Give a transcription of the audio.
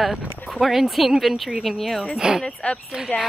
quarantine been treating you? It's been its ups and downs.